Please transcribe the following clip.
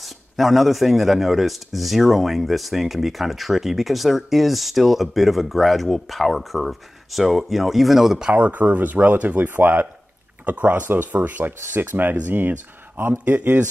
Now, another thing that I noticed, zeroing this thing can be kind of tricky because there is still a bit of a gradual power curve. So, you know, even though the power curve is relatively flat across those first like 6 magazines, it is